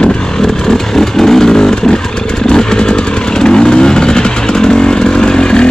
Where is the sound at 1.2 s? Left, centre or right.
Centre.